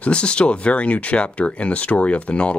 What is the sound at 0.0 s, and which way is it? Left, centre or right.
Speech, left.